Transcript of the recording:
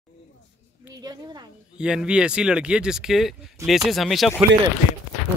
Video नहीं बनानी। ये अनवी ऐसी लड़की है जिसके लेसेस हमेशा खुले रहते हैं।